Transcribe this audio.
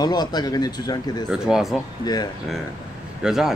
놀러 왔다가 그냥 주저앉게 됐어요. 좋아서? 예. 예. 여자.